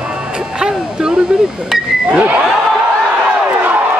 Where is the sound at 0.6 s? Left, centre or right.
Centre.